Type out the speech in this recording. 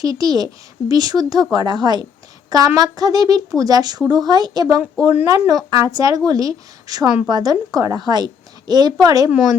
ছিটিয়ে বিশুদ্ধ করা হয়। কামাখ্যা দেবীর পূজা শুরু হয় এবং অন্যান্য আচারগুলি সম্পাদন করা হয়। এরপরে।